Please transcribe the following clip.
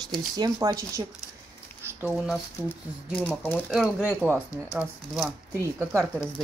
4, 7 пачечек. Что у нас тут с Дилмаком? Вот Эрл Грей классный. Раз, два, три. Как карты раздаю.